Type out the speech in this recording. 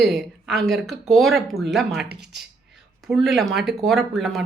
அங்கே இருக்க கோரை புல்லில் மாட்டிக்கிச்சு. புல்லில் மாட்டி கோரை புல்லில்.